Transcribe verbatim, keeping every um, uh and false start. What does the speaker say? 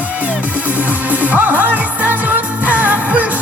얼싸 좋다.